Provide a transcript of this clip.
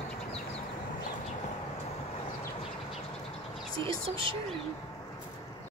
Sie ist so schön.